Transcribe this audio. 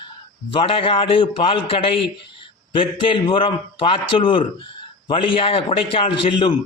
வடகாடு, பால்கடை, பெத்தேல்புரம், பாச்சலூர் வழியாக கொடைக்கானல் செல்லும்.